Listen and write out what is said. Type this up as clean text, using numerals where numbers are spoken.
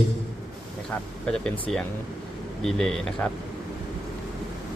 นะครับ ก็จะเป็นเสียง delay นะครับ